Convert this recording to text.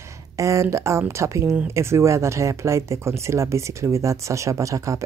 And I'm tapping everywhere that I applied the concealer basically with that Sacha Buttercup.